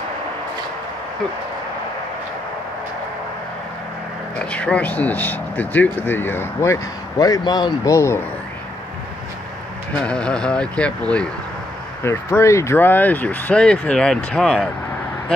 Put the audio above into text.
That's crossing the White Mountain Boulevard. I can't believe it. It free drives, you're safe and on time.